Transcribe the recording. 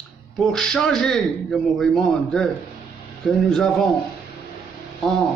Pour changer le mauvais monde que nous avons en